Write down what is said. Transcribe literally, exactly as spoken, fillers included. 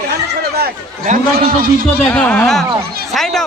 তোমরা কিছু যুদ্ধ দেখাও। হ্যাঁ। সাইড।